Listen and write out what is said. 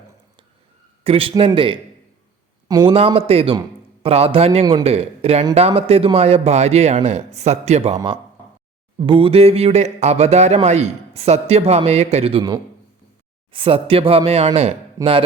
കൃഷ്ണന്റെ മൂന്നാമത്തേതും പ്രാധാന്യം കൊണ്ട് രണ്ടാമത്തേതുമായ ഭാര്യയാണ് സത്യഭാമ. ഭൂദേവിയുടെ അവതാരമായി സത്യഭാമയെ കരുതുന്നു. സത്യഭാമയാണ്.